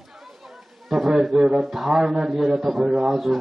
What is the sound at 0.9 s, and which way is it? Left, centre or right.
Speech, centre.